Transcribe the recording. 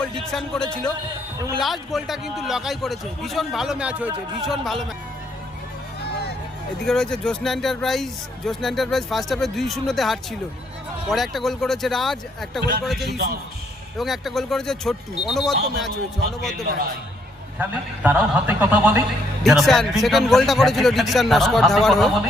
Diction করেছিল এবং last গোলটা কিন্তু লকাই করেছে। ভীষণ ভালো ম্যাচ হয়েছে, ভীষণ ভালো ম্যাচ। এদিকে রয়েছে জ্যোৎস্না এন্টারপ্রাইজ। জ্যোৎস্না এন্টারপ্রাইজ ফার্স্ট হাফে 2-0-তে হারছিল, পরে একটা গোল করেছে রাজ, একটা গোল করেছে ইউসুফ এবং একটা গোল করেছে ছোট্টু। অনবদ্য ম্যাচ হয়েছে, অনবদ্য ম্যাচ। তারাও হাতে কথা বলে। ডিকশন সেকেন্ড গোলটা করেছিল ডিকশন নস্কর ধাবার হয়ে।